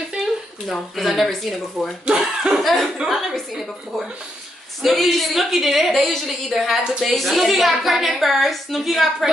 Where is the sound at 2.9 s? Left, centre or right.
Centre.